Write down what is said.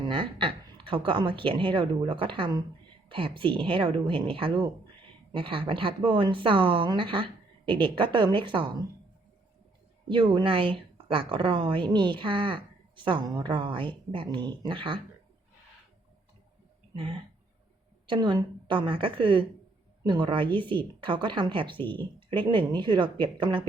นะอ่ะเขาก็เอามาเขียนให้เราดูแล้วก็ทำแถบสีให้เราดูเห็นไหมคะลูกนะคะ บรรทัดบน2นะคะ เด็กๆก็เติมเลข2อยู่ในหลักร้อยมีค่า200แบบนี้นะคะ นะ จำนวนต่อมาก็คือ120เขาก็ทำแถบสีเลข1นี่คือเราเปรียบกำลัง